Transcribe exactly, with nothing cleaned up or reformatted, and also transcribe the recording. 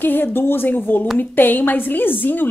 Que reduzem o volume, tem, mas lisinho,